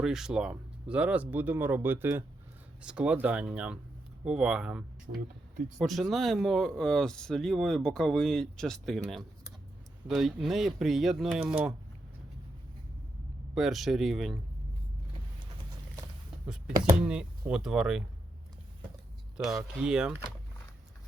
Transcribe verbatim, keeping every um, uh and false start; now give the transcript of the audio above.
Прийшла. Зараз будемо робити складання. Увага! Починаємо е, з лівої бокової частини. До неї приєднуємо перший рівень у спеціальні отвори. Так, є.